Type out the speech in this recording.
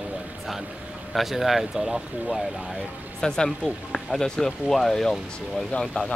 晚餐。那现在走到户外来散散步，这是户外的游泳池，晚上打上。